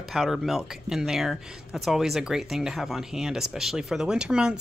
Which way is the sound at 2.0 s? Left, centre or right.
Centre.